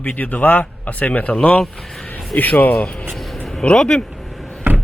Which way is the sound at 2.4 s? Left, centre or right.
Left.